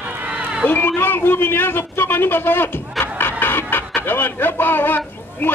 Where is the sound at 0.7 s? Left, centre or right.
Left.